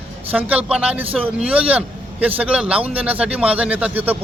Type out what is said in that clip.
संकल्पना आणि नियोजन हे सगळं लावून देण्यासाठी माझा नेता तिथं.